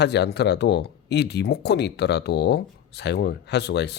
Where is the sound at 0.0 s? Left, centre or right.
Left.